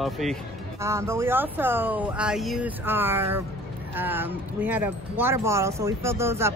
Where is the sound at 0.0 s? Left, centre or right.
Centre.